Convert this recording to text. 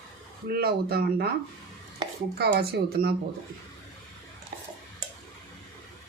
ஃபுல்லாக ஊற்ற வேண்டாம், முக்கால்வாசி ஊற்றினா போதும்.